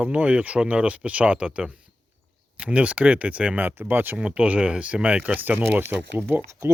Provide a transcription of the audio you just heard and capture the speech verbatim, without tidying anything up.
Говно, якщо не розпечатати, не вскрити цей мед. Бачимо, теж сімейка стягнулася в клуб. В клуб.